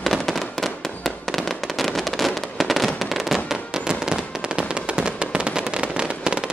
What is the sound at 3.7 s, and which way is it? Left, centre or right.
Fireworks, centre.